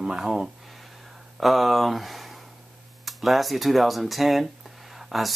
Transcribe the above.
My home. Last year, 2010, I